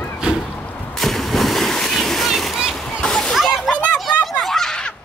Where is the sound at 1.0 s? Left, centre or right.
Centre.